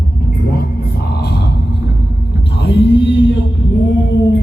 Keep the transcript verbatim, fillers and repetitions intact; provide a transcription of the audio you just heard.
รักษา ชัยภูมิ